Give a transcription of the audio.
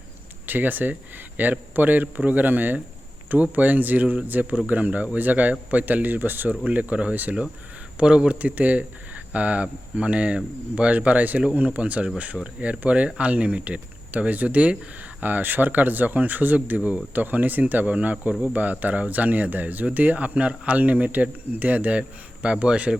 ঠিক আছে। এরপরের প্রোগ্রামে 2.0-র যে প্রোগ্রামটা, ওই জায়গায় 45 বছর উল্লেখ করা হয়েছিল। পরবর্তীতে মানে বয়স বাড়াইছিল 49 বছর। এরপরে আনলিমিটেড। তবে যদি সরকার যখন সুযোগ দিব তখনই চিন্তা ভাবনা করব বা তারাও জানিয়ে দেয়। যদি আপনার আনলিমিটেড দিয়ে দেয় বা বয়সের।